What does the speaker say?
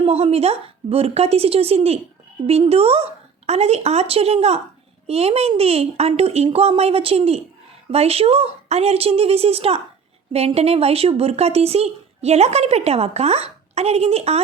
మొహం మీద బుర్కా తీసి చూసింది. బిందు అన్నది ఆశ్చర్యంగా. ఏమైంది అంటూ ఇంకో అమ్మాయి వచ్చింది. వైషు అని అరిచింది విశిష్ట. వెంటనే వైషు బుర్కా తీసి ఎలా కనిపెట్టావక్క అని అడిగింది.